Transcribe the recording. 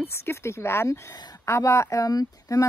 Giftig werden. Aber wenn man